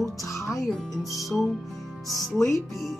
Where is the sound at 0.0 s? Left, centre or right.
Left.